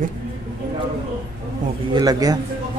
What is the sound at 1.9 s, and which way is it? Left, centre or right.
Speech, centre.